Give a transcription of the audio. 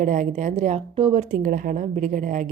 ಆಗಿದೆ. ಅಂದರೆ ಅಕ್ಟೋಬರ್ ತಿಂಗಳ ಹಣ ಬಿಡುಗಡೆ ಆಗಿದೆ.